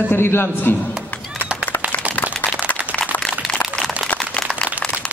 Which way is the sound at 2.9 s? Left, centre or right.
Centre.